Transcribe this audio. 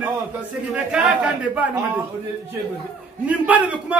Segin bɛ k'a kan de ba adamaden. Nin ba de bɛ kuma.